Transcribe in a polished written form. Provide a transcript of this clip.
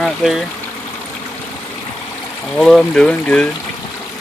Right there. All of them doing good.